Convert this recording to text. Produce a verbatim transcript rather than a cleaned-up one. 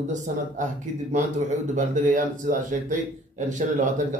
Muddo sanad ah kadib maanta waxay u dabaaldegayaan, sidaa sheegtay, shan iyo labaatanka.